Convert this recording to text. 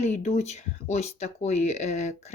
Йдуть ось такої.